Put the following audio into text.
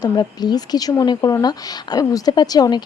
তোমরা প্লিজ কিছু মনে করো না। আমি বুঝতে পারছি অনেকে।